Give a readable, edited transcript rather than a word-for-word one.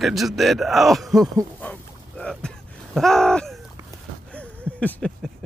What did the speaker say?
I just did. Oh. Ah.